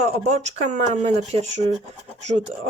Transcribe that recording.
Oboczka mamy na pierwszy rzut.